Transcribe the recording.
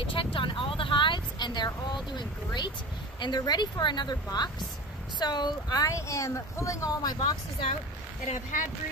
I checked on all the hives and they're all doing great and they're ready for another box. So I am pulling all my boxes out that I've had.